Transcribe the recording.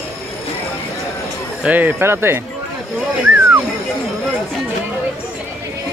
Espérate.